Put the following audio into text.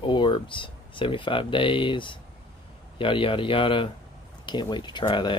Orbz, 75 days, yada yada yada. Can't wait to try that.